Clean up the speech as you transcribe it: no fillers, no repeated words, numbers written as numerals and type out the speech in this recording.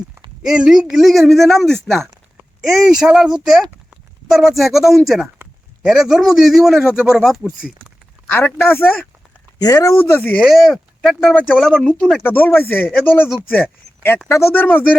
এই লীগের মধ্যে নাম দিস না। এই শালার ফুতে তার বাচ্চা কথা শুনছে না, হেরে জন্ম দিয়ে জীবনের সবচেয়ে বড় ভাব করছি। আরেকটা আছে, হেরে বুঝতেছি, হে ট্রাক্টর বাচ্চা বলে আবার নতুন একটা দল পাইছে, এ দলে ঢুকছে। একটা তো 1.5 মাস ধরে।